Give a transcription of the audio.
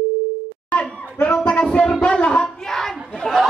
Pero taga-serba lahat yan!